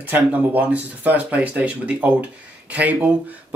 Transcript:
Attempt number one. This is the first PlayStation with the old cable.